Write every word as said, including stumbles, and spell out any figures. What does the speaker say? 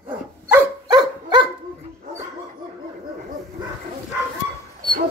(no speech)